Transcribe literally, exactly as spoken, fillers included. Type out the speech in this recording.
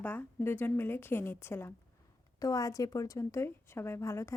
বা দুজন মিলে খেয়ে নিচ্ছিলাম। তো আজ এ পর্যন্তই, সবাই ভালো থাকবেন।